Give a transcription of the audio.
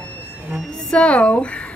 So,